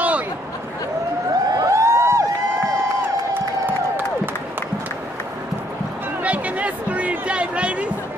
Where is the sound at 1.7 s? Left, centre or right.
Right.